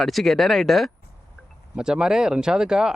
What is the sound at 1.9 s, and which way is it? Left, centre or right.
Speech, centre.